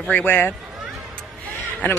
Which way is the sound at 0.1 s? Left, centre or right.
Left.